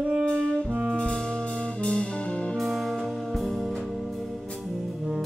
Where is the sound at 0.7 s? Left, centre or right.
Right.